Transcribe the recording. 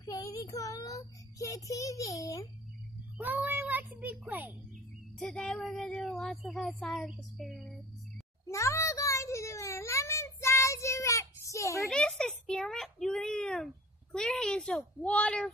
Crazy Coral Kid TV, where we like to be crazy. Today we're going to do lots of fun science experiments. Now we're going to do a lemon size eruption. For this experiment, you need clear hands of water.